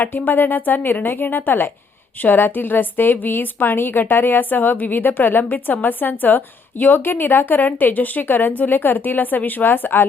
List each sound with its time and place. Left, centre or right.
0.0 s a woman's voice: left